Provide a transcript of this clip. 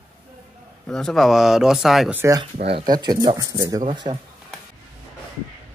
Mình sẽ vào đo size của xe và test chuyển động để cho các bác xem.